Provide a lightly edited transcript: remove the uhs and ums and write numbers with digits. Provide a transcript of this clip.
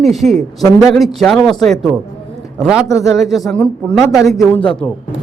निशी संध्याकाळी 4 वाजता येतो. रात्र झाल्याचे सांगून पुन्हा तारीख देऊन जातो.